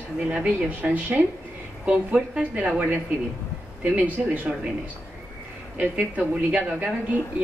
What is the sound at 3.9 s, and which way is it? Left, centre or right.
Speech, right.